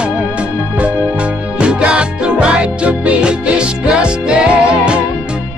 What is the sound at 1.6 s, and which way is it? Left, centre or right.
Music, right.